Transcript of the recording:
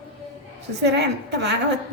చూసారా ఎంత బాగా వస్తుంది.